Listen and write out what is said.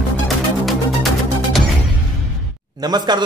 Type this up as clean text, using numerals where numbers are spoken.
नमस्कार।